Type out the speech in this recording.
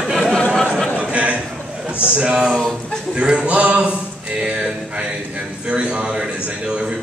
Okay? So they're in love, and I am very honored, as I know everybody.